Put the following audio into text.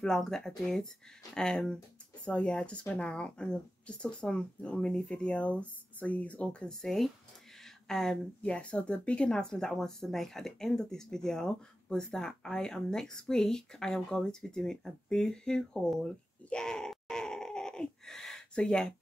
Vlog that I did. So yeah, I just went out and just took some little mini videos so you all can see. Yeah, so the big announcement that I wanted to make at the end of this video was that I am next week, I am going to be doing a Boohoo haul. Yay! So yeah,